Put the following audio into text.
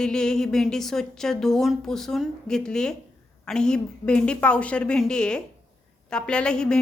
ही भेंडी स्वच्छ धुवून पुसून घेतली आणि ही भेंडी पावशेर भेंडी आहे. तर आपल्याला ही भेंडी.